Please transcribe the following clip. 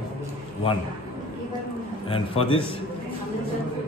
One. And for this,